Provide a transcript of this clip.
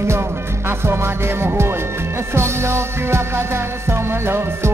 Young and some of them old. And some love the rockers and some love soul.